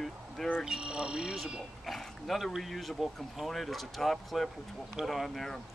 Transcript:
They're reusable. Another reusable component is a top clip, which we'll put on there.